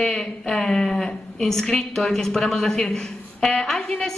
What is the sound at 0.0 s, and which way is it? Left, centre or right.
A woman's voice, centre.